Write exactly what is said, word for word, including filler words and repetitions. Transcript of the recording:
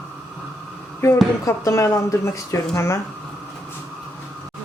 Yoğurdumu kapta mayalandırmak istiyorum hemen.